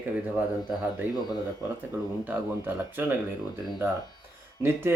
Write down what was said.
ವಿಧವಾದಂತಹ ದೈವಬಲದ ಕೊರತೆಗಳು ಉಂಟಾಗುವಂಥ ಲಕ್ಷಣಗಳಿರುವುದರಿಂದ ನಿತ್ಯ.